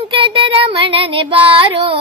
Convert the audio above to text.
ವೆಂಕಟರಮಣನೆ ಬಾರೋ.